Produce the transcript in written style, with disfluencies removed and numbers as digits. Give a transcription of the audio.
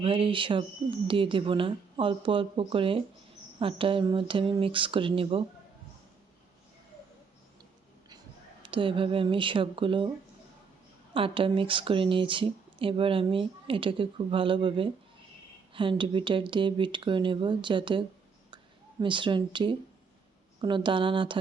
একবারেই সব দিয়ে দেব না, অল্প অল্প করে আটা এর মধ্যে আমি মিক্স করে নেব। তো এভাবে আমি সবগুলো আটা মিক্স করে নিয়েছি। এবার আমি এটাকে খুব ভালোভাবে হ্যান্ড বিটার দিয়ে বিট করে নেব, যাতে মিশ্রণটি কোনো দানা না থাকে।